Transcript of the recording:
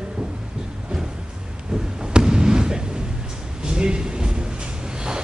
イメージで。